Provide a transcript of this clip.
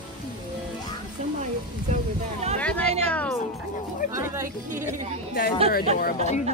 Somebody is over there. There they go. Are they cute? Those are adorable.